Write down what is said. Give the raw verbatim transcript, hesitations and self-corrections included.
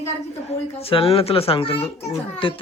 चल ना, तुला सांगतो ना, उठते.